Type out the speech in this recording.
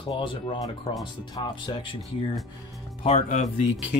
Closet rod across the top section here. Part of the